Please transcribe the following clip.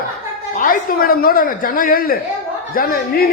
ಆಯ್ತು ಮೇಡಮ್, ನೋಡೋಣ, ಜನ ಹೇಳಿ, ಜನ ನೀನ್.